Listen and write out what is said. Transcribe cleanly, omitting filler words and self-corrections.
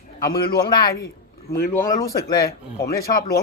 เอามือล้วงได้พี่ มือล้วงแล้วรู้สึกเลย ผมเนี่ยชอบล้วง